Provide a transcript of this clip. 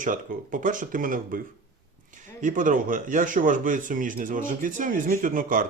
Спочатку, по-перше, ти мене вбив. І по-друге, якщо ваш боєць суміжний з ворожим бійцем, візьміть одну карту.